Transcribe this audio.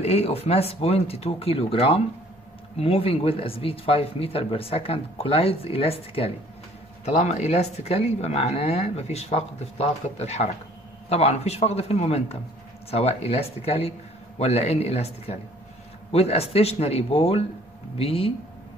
A of mass 0.2 kilogram moving with a speed 5 meter per second collides elastically. طالما elastically يبقى معناه مفيش فقد في طاقة الحركة. طبعا مفيش فقد في ال momentum سواء elastically ولا inelastically. With a stationary ball B.